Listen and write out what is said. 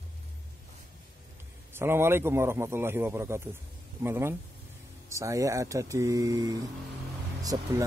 Assalamualaikum warahmatullahi wabarakatuh. Teman-teman, saya ada di sebelah.